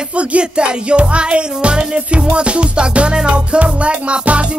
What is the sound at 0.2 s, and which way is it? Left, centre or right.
Music, right.